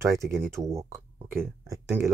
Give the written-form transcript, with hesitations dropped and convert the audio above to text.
Try it again, it will work. Okay, I think a